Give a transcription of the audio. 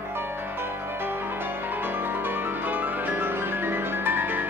(no speech)